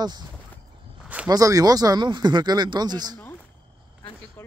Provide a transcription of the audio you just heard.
Más dadivosa, ¿no? En aquel entonces. Pero no, aunque.